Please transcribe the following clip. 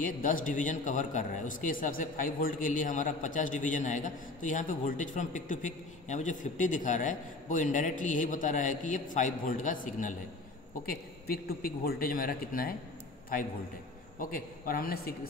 ये 10 division cover कर रहा है, उसके हिसाब से 5 वोल्ट के लिए हमारा 50 डिवीजन आएगा। तो यहाँ पे voltage from peak to peak यहाँ पे जो 50 दिखा रहा है वो इनडायरेक्टली यही बता रहा है कि ये 5 वोल्ट का सिग्नल है। Okay, peak to peak voltage मेरा कितना है, 5 वोल्ट है। ओके, और हमने